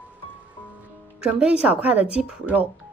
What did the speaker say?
准备一小块的鸡脯肉。